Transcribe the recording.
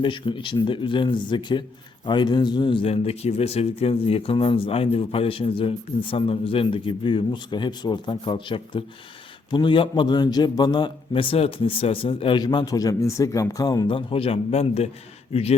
5 gün içinde üzerinizdeki, ailenizin üzerindeki ve sevdiklerinizin, yakınlarınızın, aynı evi paylaşan insanların üzerindeki büyü, muska hepsi ortadan kalkacaktır. Bunu yapmadan önce bana mesaj atın isterseniz Ercüment Hocam Instagram kanalından, hocam ben de ücretsiz